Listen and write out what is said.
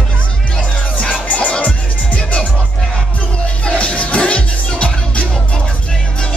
Get the fuck down. You ain't business, so I don't give a fuck.